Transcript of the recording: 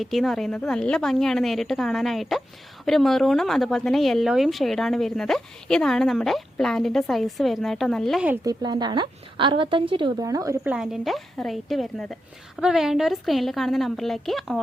എന്ന് പറയുന്നത് നല്ല ഭംഗിയാണ് നേരിട്ട് കാണാനായിട്ട്. ഒരു മെറൂണും അതുപോലെ തന്നെ യെല്ലോയും ഷെയ്ഡാണ് വരുന്നത്. ഇതാണ് നമ്മുടെ പ്ലാന്റിന്റെ സൈസ് വരുന്നത് കേട്ടോ. നല്ല ഹെൽത്തി പ്ലാന്റ് ആണ്. 65 രൂപയാണ് ഒരു പ്ലാന്റിന്റെ റേറ്റ് വരുന്നത്. അപ്പോൾ വേണ്ടവർ സ്ക്രീനിൽ കാണുന്ന നമ്പറിലേക്ക്.